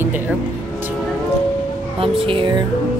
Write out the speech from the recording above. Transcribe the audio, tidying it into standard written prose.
In the airport. Mom's here.